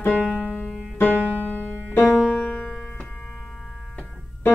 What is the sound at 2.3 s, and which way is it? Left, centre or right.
Music, centre.